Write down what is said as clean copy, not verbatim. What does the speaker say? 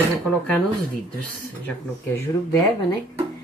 Eu vou colocar nos vidros. Eu já coloquei a jurubeba, né?